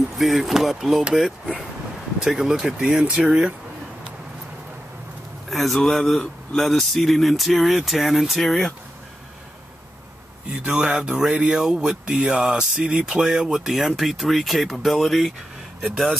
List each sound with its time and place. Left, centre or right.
0.2 s speech: centre
2.1 s speech: centre
5.5 s speech: centre
10.5 s speech: centre